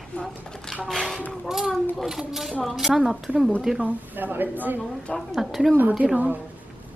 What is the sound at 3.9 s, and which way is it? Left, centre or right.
Speech, right.